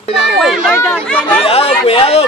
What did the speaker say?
When they're done. Cuidado, cuidado.